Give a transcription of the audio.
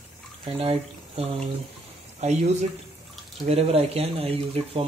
And I use it wherever I can. I use it for